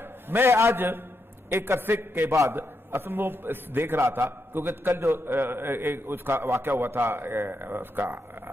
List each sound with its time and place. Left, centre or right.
0.5 s a man's voice: right
0.7 s a man's voice: right